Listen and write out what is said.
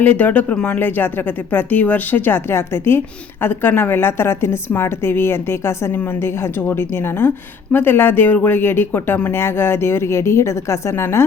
ಅಲ್ಲಿ ದೊಡ್ಡ ಪ್ರಮಾಣದಲ್ಲಿ ಜಾತ್ರೆ ಆಕೈತಿ, ಪ್ರತಿ ವರ್ಷ ಜಾತ್ರೆ ಆಗ್ತೈತಿ. ಅದಕ್ಕೆ ನಾವೆಲ್ಲ ಥರ ತಿನಿಸು ಮಾಡ್ತೀವಿ ಅಂತ ಕಾಸ ನಿಮ್ಮೊಂದಿಗೆ ಹಂಚ್ಕೊಂಡಿದ್ದೆ ನಾನು. ಮತ್ತೆಲ್ಲ ದೇವ್ರುಗಳಿಗೆ ಎಡೆ ಕೊಟ್ಟ ಮನ್ಯಾಗ ದೇವ್ರಿಗೆ ಎಡೆ ಹಿಡಿದ ಕಾಸ ನಾನು.